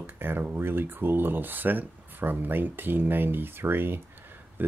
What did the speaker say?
At a really cool little set from 1993.